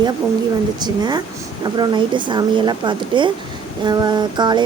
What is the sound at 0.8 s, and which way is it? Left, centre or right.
A woman's voice, centre.